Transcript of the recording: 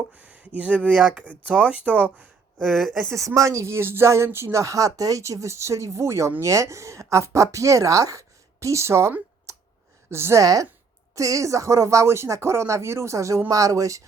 I żeby jak coś, to SS-mani wjeżdżają ci na chatę i cię wystrzeliwują, nie? A w papierach piszą, że ty zachorowałeś na koronawirusa, że umarłeś.